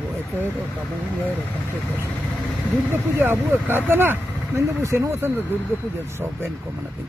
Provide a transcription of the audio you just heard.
Eto eto kabu bongae re kanche kosi. Durga Puja abua ka tana, mendo bu seno tana Durga Puja soben ko mana.